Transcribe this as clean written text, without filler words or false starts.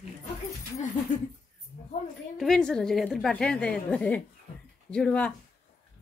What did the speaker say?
ٹوینز نے جڑے ادھر بیٹھے ہیں تے دوئے جڑوا۔